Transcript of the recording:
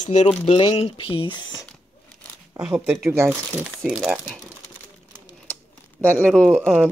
Little bling piece. I hope that you guys can see that. That little